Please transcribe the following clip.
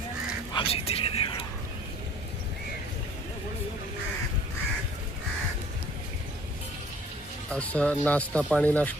આ નાસ્તા પાણીના.